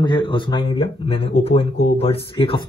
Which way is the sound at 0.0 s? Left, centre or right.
Centre.